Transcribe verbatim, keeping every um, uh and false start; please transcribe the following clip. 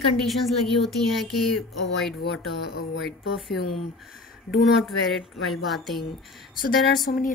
Conditions लगी होती हैं कि avoid water, avoid perfume, do not wear it while bathing. So there are so many.